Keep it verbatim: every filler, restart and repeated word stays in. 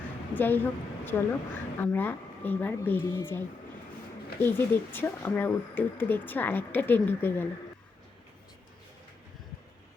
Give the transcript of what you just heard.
যাই হোক, চলো আমরা এইবার বেরিয়ে যাই। এই যে দেখছো, আমরা উঠতে উঠতে দেখছো আর একটা ট্রেন ঢুকে গেল।